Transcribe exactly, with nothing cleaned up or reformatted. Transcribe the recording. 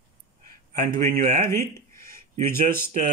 And when you have it, you just uh,